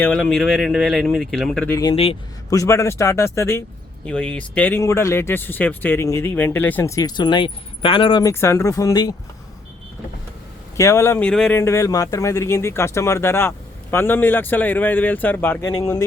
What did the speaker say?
కేవలం 22,008 కిలోమీటర్ తిరిగింది. Push button start వస్తుంది. ఇగో ఈ స్టీరింగ్ కూడా latest shape steering ఇది. వెంటిలేషన్ సీట్స్ ఉన్నాయి. Panoramic sun roof ఉంది. కేవలం 22,000 మాత్రమే తిరిగింది. కస్టమర్ ధర 19,25,000 సార్, బార్గెనింగ్ ఉంది.